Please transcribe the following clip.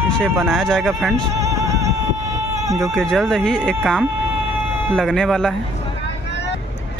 इसे बनाया जाएगा फ्रेंड्स, जो कि जल्द ही एक काम लगने वाला है।